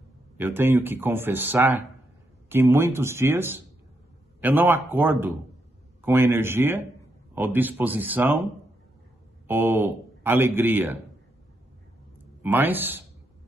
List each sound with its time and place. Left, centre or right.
0.4 s speech: centre
9.5 s speech: centre
12.4 s speech: centre